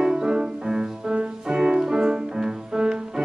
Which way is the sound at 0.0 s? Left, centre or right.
Centre.